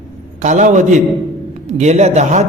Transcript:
कालावधीत गेल्या 10.